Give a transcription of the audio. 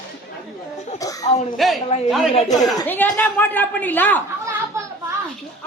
அவனுக்கு நீங்க என்ன மோட்டர் ஆஃப் பண்ணீங்களா? அவள ஆஃப் பண்ணலப்பா.